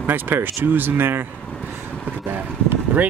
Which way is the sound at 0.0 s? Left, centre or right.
Right.